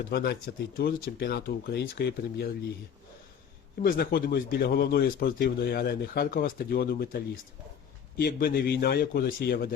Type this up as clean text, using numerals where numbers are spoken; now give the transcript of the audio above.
12-й тур чемпіонату Української прем'єр-ліги. І ми знаходимося біля головної спортивної арени Харкова, стадіону «Металіст». І якби не війна, яку Росія веде.